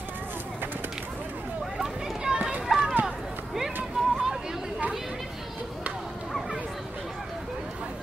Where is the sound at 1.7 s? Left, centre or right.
Centre.